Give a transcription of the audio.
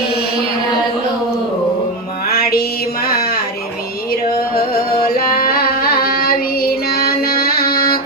માડી મારે વીરલા વિનાના.